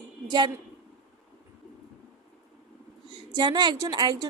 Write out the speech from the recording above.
যেন একজন আরেকজন।